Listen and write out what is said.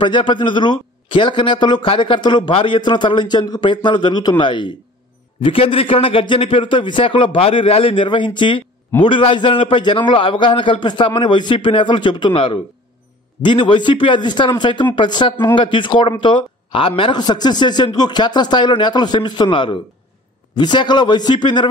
ప్రజాప్రతినిధులు, కీలక నేతలు, కార్యకర్తలు భారీ ఎత్తున తరలించేందుకు ప్రయత్నాలు జరుగుతున్నాయి. వికేంద్రీకరణ గర్జన పేరుతో విశాఖలో భారీ ర్యాలీ నిర్వహించి మూడు రాజధానులపై జనంలో అవగాహన కల్పిస్తామని వైసీపీ నేతలు చెబుతున్నారు. దీన్ని వైసీపీ అధిష్టానం సైతం ప్రతిష్టాత్మకంగా తీసుకోవడంతో ఆ మేరకు సక్సెస్ చేసేందుకు క్షేత్రస్థాయిలో నేతలు శ్రమిస్తున్నారు. విశాఖలో వైసీపీ.